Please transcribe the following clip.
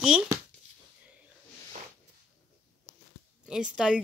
Aquí está el